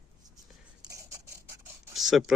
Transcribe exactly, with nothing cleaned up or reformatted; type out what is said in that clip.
Все.